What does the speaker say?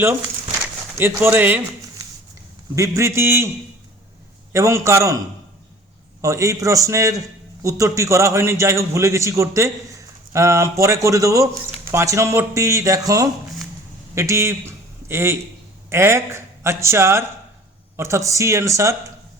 এরপরে বিবৃতি এবং কারণ, এই প্রশ্নের উত্তরটি করা হয়নি, যাই হোক ভুলে গেছি করতে, পরে করে দেবো। 5 নম্বরটি দেখো, এটি এই 1 আর 4 অর্থাৎ সি অ্যান্সার।